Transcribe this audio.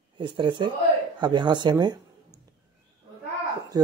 इस तरह से। अब यहाँ से हमें जो